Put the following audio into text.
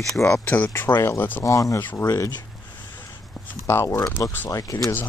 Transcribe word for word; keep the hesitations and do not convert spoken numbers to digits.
You up to the trail that's along this ridge. It's about where it looks like it is.